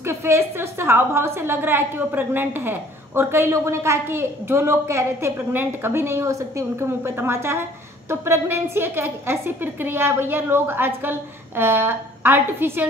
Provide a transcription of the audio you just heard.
उसके फेस से, उससे हाव भाव से लग रहा है कि वो प्रेग्नेंट है। और कई लोगों ने कहा कि जो लोग कह रहे थे प्रेग्नेंट कभी नहीं हो सकती, उनके मुंह पे तमाचा है। तो प्रेगनेंसी एक ऐसी प्रक्रिया है भैया, लोग आजकल आर्टिफिशियल।